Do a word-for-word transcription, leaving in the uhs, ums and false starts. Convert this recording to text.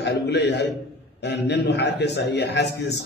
Waxaa lagu leeyahay nin waxaa arkaysaa iyo xaaskiisa.